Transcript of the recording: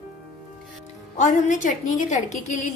और हमने चटनी के तड़के के लिए